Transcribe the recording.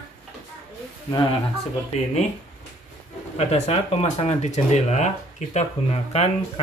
Nah, seperti ini. Pada saat pemasangan di jendela, kita gunakan